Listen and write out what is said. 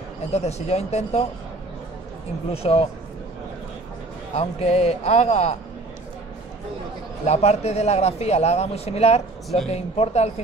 Entonces, si yo intento, incluso aunque haga la parte de la grafía la haga muy similar, lo que importa al final.